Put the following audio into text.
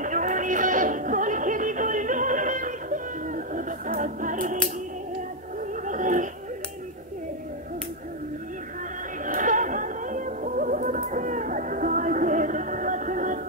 جونی داره گل که بی گل نور نمی‌شه، که بخواد پر بگیره اسیر دلدور نمی‌شه. تو به جون می‌خرم با همه خوب و بده، حتی اگه قسمت من.